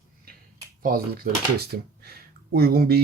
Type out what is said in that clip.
Fazlalıkları kestim. Uygun bir